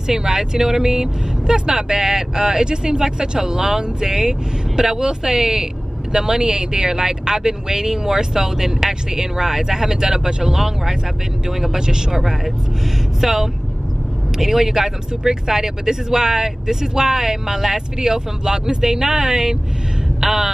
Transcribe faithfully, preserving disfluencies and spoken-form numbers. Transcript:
Fifteen rides, you know what I mean? That's not bad. Uh, it just seems like such a long day, but I will say the money ain't there. Like, I've been waiting more so than actually in rides. I haven't done a bunch of long rides. I've been doing a bunch of short rides. So anyway, you guys, I'm super excited, but this is why this is why my last video from Vlogmas Day nine, um,